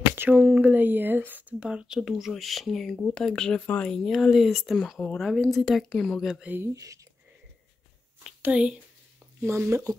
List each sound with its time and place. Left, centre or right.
0.1 s speech: right
1.6 s speech: centre
3.9 s speech: centre
6.7 s speech: right
8.4 s speech: centre
9.4 s speech: right